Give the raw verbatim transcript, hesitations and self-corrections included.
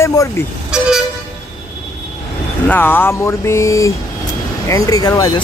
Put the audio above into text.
મોરબી ના, આ મોરબી એન્ટ્રી કરવા જશે.